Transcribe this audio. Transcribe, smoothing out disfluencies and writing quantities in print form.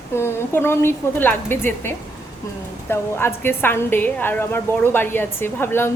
15 minute মতো লাগবে যেতে। তো আজকে সানডে আর আমার বড় বাড়ি আছে, ভাবলাম।